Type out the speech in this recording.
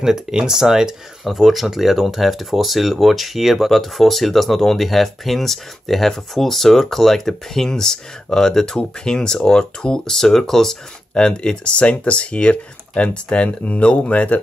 Inside. Unfortunately, I don't have the Fossil watch here, but the Fossil does not only have pins, they have a full circle like the pins, the two pins are two circles, and it centers here, and then no matter